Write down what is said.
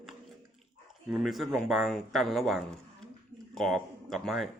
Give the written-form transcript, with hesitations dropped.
มันมีเส้นบางๆกั้นระหว่าง กรอบกับไหม้